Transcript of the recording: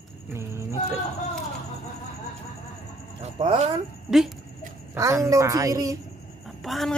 Nih, ini teh. Apaan? Dih. Anjing daun sirih. Apaan?